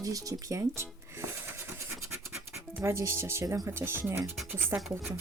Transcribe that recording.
35, 27, chociaż nie, pustaków to.